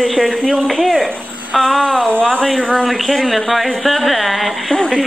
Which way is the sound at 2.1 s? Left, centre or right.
Left.